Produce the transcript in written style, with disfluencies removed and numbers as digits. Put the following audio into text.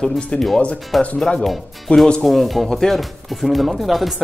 Misteriosa que parece um dragão. Curioso com o roteiro? O filme ainda não tem data de estreia.